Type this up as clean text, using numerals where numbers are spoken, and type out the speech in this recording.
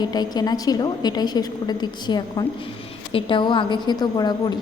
এটাই কেনা ছিল, এটাই শেষ করে দিচ্ছি এখন। এটাও আগে খেত বরাবরই।